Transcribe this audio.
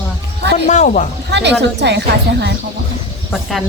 คนเมาบ่ ถ้าได้ชดใช้ค่าเสียหายเขาบ่คะ ประกัน